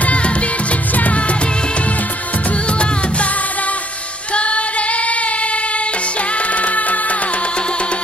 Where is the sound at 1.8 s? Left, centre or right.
Left.